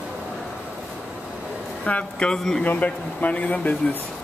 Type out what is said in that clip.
Goes going back to minding his own business.